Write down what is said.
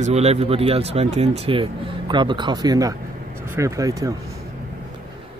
While everybody else went in to grab a coffee and that. So fair play to them.